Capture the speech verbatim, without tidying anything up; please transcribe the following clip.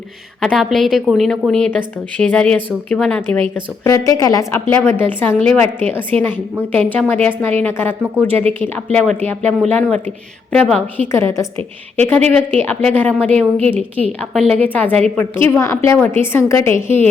आता आपल्या इथे कोणी ना कोणी येत असतं, शेजारी असो किंवा नातेवाईक असो, प्रत्येकालाच आपल्याबद्दल चांगले वाटते असे नाही. मग त्यांच्यामध्ये असणारी नकारात्मक ऊर्जा देखील आपल्यावरती, आपल्या मुलांवरती प्रभाव ही करत असते. एखादी व्यक्ती आपल्या घरामध्ये येऊन गेली की आपण लगेच आजारी पडतो किंवा आपल्यावरती संकटे हे.